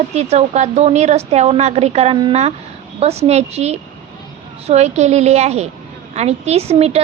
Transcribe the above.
हत्ती चौकात दोन्ही रस्त्यावर नागरिकांना बसण्याची सोय केलेली आहे आणि 30 मीटर.